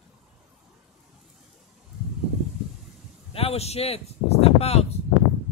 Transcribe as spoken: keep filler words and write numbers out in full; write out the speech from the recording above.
That was shit. Step out.